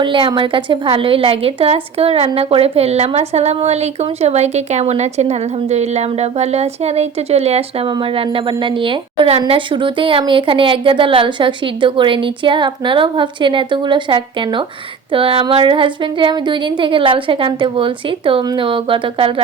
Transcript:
করলে আমার কাছে ভালোই লাগে। তো আজকেও রান্না করে ফেললাম। আসসালামু আলাইকুম সবাইকে, কেমন আছেন? আলহামদুলিল্লাহ আমরা ভালো আছি। আর এই তো চলে আসলাম আমার রান্না বান্না নিয়ে। তো রান্নার শুরুতেই আমি এখানে এক গাদা লাল শাক সিদ্ধ করে নিচ্ছি। আর আপনারাও ভাবছেন এতগুলো শাক কেন? তো আমার হাজব্যান্ডে আমি 2 দিন থেকে লাল শাক আনতে বলছি, তো গতকাল।